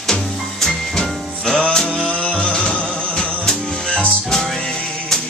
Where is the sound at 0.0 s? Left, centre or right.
Centre.